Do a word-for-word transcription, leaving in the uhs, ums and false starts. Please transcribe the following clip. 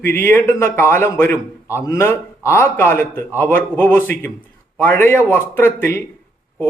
പിരിയേണ്ടുന്ന കാലം വരും. അന്ന് ആ കാലത്ത് അവർ ഉപവസിക്കും. പഴയ വസ്ത്രത്തിൽ.